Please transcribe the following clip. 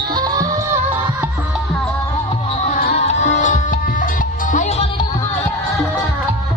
Ayo kali ini.